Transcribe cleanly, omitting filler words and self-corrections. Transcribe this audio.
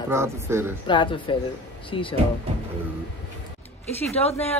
Praten verder. Praten we verder. Zie je zo. Is hij dood? Nee.